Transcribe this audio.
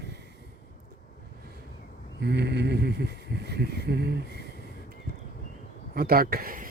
Отак.